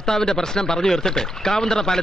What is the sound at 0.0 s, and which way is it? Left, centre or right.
A man's voice, left.